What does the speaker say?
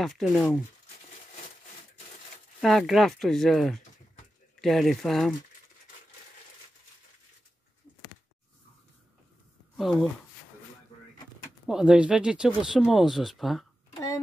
Afternoon. Our Graftley's a dairy farm. Well, what are these vegetable samosas, Pat?